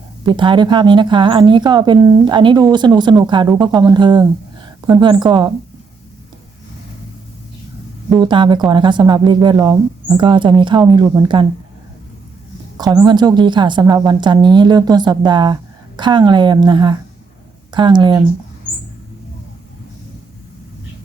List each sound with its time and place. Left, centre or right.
0.3 s speech: centre
8.2 s speech: centre
12.7 s speech: centre